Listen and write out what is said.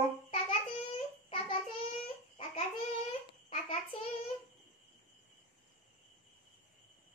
다 같이, 다 같이, 다 같이, 다 같이.